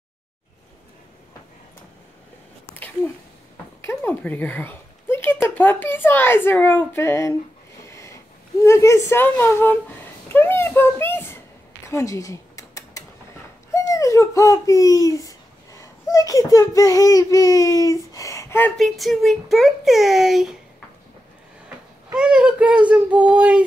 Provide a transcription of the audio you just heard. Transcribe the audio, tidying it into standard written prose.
Come on. Come on, pretty girl. Look at the puppies' eyes are open. Look at some of them. Come here, puppies. Come on, Gigi. Look at the little puppies. Look at the babies. Happy 2-week birthday. Hi, little girls and boys.